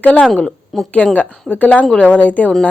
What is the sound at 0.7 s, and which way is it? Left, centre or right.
Speech, centre.